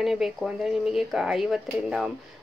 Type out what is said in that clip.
ಬೇಕು ಅಂದರೆ ನಿಮಗೆ 50ರಿಂದ.